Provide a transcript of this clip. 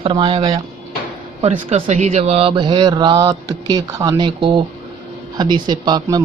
फरमाया गया? और इसका सही जवाब है रात के खाने को। हदीस पाक में।